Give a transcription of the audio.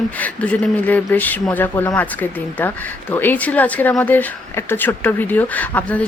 দুজনে মিলে বেশ মজা করলাম আজকের দিনটা। তো এই ছিল আজকের আমাদের একটা ছোট্ট ভিডিও। আপনাদের।